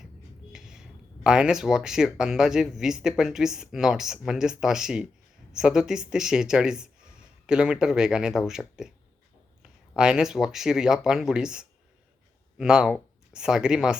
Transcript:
INS Vagsheer अंदाजे 20 ते 25 knots म्हणजेच ताशी 37 ते 46 किलोमीटर वेगाने धावू शकते. INS Vagsheer या पाणबुडीस नाव सागरी मासा.